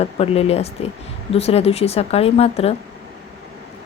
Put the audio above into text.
पडलेले असते. दुसऱ्या दिवशी सकाळी मात्र.